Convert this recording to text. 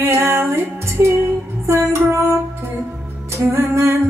Reality, then brought it to an end.